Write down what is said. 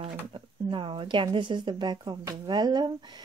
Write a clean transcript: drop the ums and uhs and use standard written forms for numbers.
Now again, this is the back of the vellum.